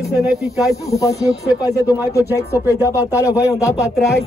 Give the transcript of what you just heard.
Você não é eficaz. O passinho que você faz é do Michael Jackson, perder a batalha vai andar pra trás.